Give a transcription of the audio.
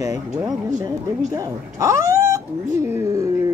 Okay, well, then there we go. Oh!